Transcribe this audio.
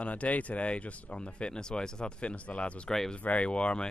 On a day today, just on the fitness wise, I thought the fitness of the lads was great. It was very warm out.